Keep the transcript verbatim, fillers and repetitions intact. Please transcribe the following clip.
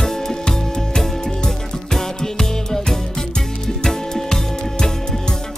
I can never get weary.